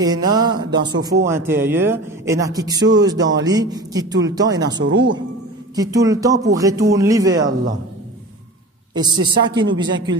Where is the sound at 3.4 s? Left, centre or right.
Centre.